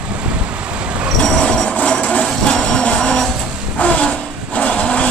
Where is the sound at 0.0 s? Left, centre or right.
Right.